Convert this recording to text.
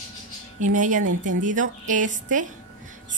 Y me hayan entendido. Este.